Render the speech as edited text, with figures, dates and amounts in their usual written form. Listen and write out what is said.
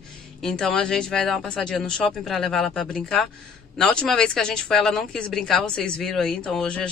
Então a gente vai dar uma passadinha no shopping pra levar ela pra brincar. Na última vez que a gente foi, ela não quis brincar, vocês viram aí. Então hoje a